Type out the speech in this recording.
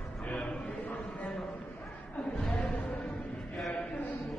Yeah.